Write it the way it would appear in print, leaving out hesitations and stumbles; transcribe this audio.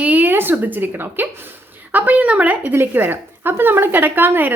ശ്രദ്ധിച്ചിരിക്കണം. Okay, അപ്പോൾ ഇനി നമ്മൾ ഇതിലേക്ക് വരാം. അപ്പോൾ നമ്മൾ കിടക്കാൻ നേരം.